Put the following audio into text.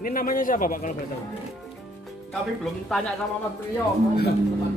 Ini namanya siapa, Pak, kalau boleh tahu? Kami belum tanya sama Mas Priyo.